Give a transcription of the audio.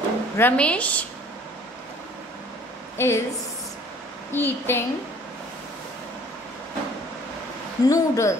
Ramesh is eating noodles.